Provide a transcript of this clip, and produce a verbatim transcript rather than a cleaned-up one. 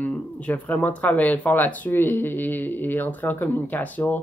Je vais vraiment travailler fort là-dessus et, et, et entrer en communication.